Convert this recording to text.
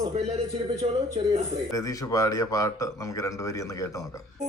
എല്ലാവരും ചിരിപ്പിച്ചോളൂ, ചെറിയൊരു ബ്രേക്ക്. രതീഷ് പാടിയ പാട്ട് നമുക്ക് രണ്ടുപേരും ഒന്ന് കേട്ട് നോക്കാം.